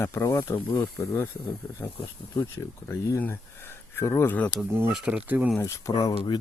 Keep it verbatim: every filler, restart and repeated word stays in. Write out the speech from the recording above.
Права та обов'язки, передбачені Конституції України, що розгляд адміністративної справи.